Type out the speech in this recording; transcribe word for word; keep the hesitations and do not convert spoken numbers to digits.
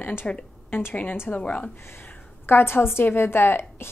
entered, entering into the world. God tells David that